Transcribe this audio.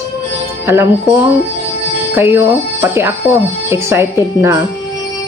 Alam kong kayo, pati ako, excited na.